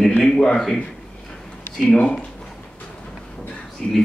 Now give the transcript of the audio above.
El lenguaje, sino significa.